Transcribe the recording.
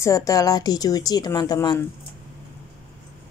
Setelah dicuci teman-teman.